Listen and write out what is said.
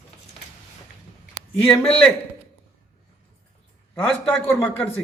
ఈ ఎమ్మెల్యే రాజ్ ఠాకూర్ మక్కాన్ సింగ్.